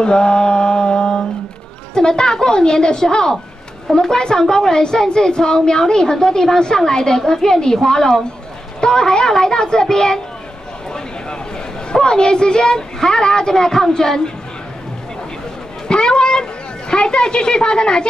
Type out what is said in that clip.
浪。怎么大过年的时候，我们关厂工人甚至从苗栗很多地方上来的苑里华隆，都还要来到这边，过年时间还要来到这边来抗争。台湾还在继续发生哪些？